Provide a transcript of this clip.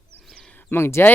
मग जय.